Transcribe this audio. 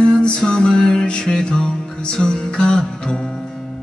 숨을 쉬던 그 순간도.